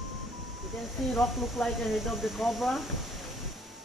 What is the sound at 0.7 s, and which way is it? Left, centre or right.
Speech, centre.